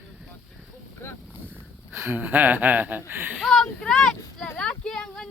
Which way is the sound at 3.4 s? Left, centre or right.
Centre.